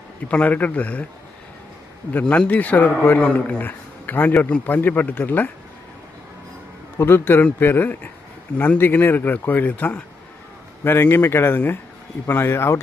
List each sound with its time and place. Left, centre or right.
0.3 s a man's voice: centre
2.1 s a man's voice: centre
7.0 s a man's voice: left